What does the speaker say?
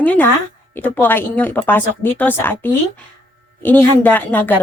Nyo na, ito po ay inyong ipapasok dito sa ating inihanda na.